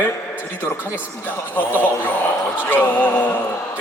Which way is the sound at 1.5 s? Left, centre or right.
Left.